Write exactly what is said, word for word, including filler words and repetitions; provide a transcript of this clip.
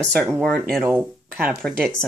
A certain word and it'll kind of predict some.